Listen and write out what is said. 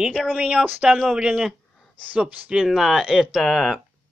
Игры у меня установлены. Собственно, это.